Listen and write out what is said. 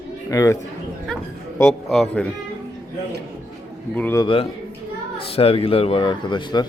Evet. Hop, aferin. Burada da sergiler var arkadaşlar.